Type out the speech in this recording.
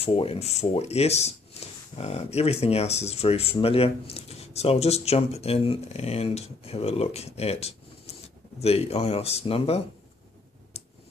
4 and 4S. Everything else is very familiar. So I'll just jump in and have a look at the iOS number.